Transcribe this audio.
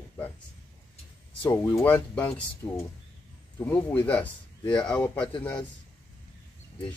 Banks. So we want banks to move with us. They are our partners. They